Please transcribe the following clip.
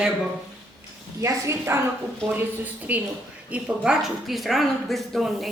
Небо. Я світанок у полі зустріну і побачу крізь ранок бездонний.